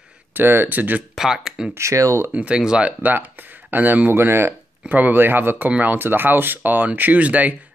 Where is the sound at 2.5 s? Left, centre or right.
Centre.